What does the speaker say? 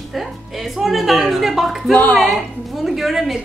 Sonradan yine baktım ve bunu göremedim.